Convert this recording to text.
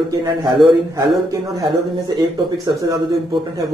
Alkane and haloarene. Haloalkane और haloarene में से एक टॉपिक सबसे ज्यादा जो इंपॉर्टेंट है।